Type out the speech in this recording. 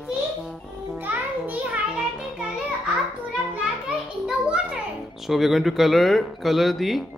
The highlighter color up to the black in the water. So we are going to color the